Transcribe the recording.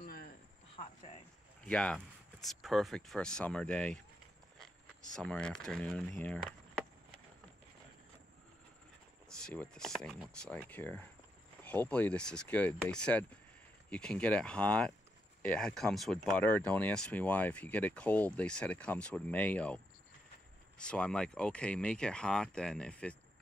On a hot day. Yeah, it's perfect for a summer day. Summer afternoon here. Let's see what this thing looks like here. Hopefully this is good. They said you can get it hot. It comes with butter. Don't ask me why. If you get it cold, they said it comes with mayo. So I'm like, okay, make it hot then. If it